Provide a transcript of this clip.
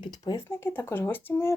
Підписники, також гості мого.